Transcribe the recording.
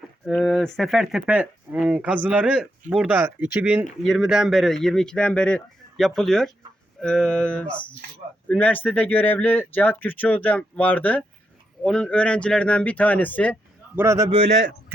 Sefertepe kazıları burada 2020'den beri, 22'den beri yapılıyor. Üniversitede görevli Cihat Kürkçü hocam vardı. Onun öğrencilerinden bir tanesi. Burada böyle.